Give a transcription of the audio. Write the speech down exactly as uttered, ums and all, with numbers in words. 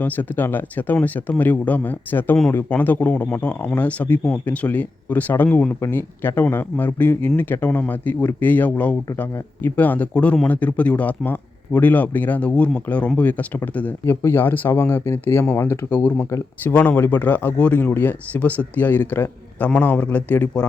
செத்துட்டான்ல, செத்தவனை செத்த மாதிரியே விடாம செத்தவனுடைய பணத்தை கூட விட மாட்டோம், அவனை சபிப்போம் அப்படின்னு சொல்லி ஒரு சடங்கு ஒன்று பண்ணி கெட்டவனை மறுபடியும் இன்னும் கெட்டவனை மாற்றி ஒரு பேயாக உலாவ விட்டுட்டாங்க. இப்போ அந்த கொடூரமான திருப்பதியோட ஆத்மா ஒடிலா அப்படிங்கிற அந்த ஊர் மக்களை ரொம்பவே கஷ்டப்படுத்துது. எப்போ யார் சாவாங்க அப்படின்னு தெரியாமல் வாழ்ந்துட்டு இருக்க ஊர் மக்கள் சிவானை வழிபடுற அகோரிங்களுடைய சிவசக்தியாக இருக்கிற தமனா அவர்களை தேடி போகிறாங்க.